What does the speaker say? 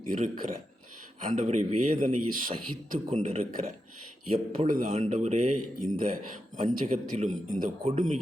இருக்கிற ஆண்டவரை வேதனையை சகித்து கொண்டிருக்கிற, எப்பொழுது ஆண்டவரே இந்த வஞ்சகத்திலும் இந்த கொடுமை.